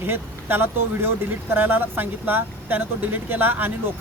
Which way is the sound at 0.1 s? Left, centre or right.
Right.